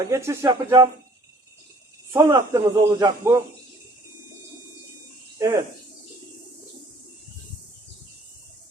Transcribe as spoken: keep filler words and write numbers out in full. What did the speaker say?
Geçiş yapacağım. Son hattımız olacak bu. Evet.